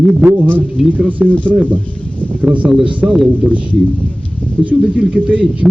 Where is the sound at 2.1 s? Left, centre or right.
Left.